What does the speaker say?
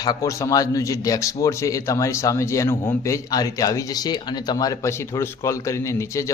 ઠાકોર સમાજનું જે ડેશબોર્ડ છે એ તમારી સામે જે એનું હોમ પેજ આ રીતે આવી જશે અને તમારે પછી થોડું સ્ક્રોલ કરીને નીચે.